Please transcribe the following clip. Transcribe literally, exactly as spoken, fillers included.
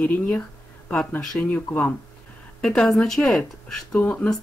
Намерениях по отношению к вам. Это означает, что